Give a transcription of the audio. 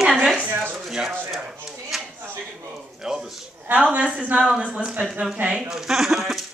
Hendrix. Yeah. Elvis. Elvis is not on this list, but okay.